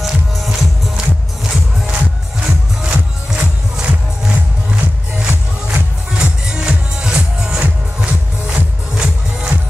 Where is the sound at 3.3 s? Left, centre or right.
Centre.